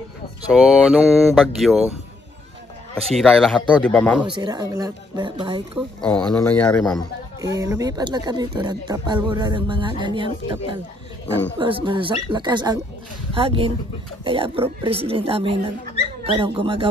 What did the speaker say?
So, nung bagyo, nasira lahat to, di ba, ma'am? Oo, sira ang lahat bahay ko. Oh, ano nangyari, ma'am? Eh, lumipat lang kami ito, nagtrapal muna ng mga ganyan trapal. Tapos, lakas ang hangin. Kaya president namin, parang gumagawa.